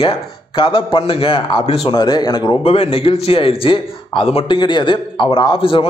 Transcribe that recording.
கதை பண்ணுங்க அப்படின்னு சொன்னார். எனக்கு ரொம்பவே நெகிழ்ச்சியாயிருச்சு. அது மட்டும் கிடையாது, அவர் ஆஃபீஸில்.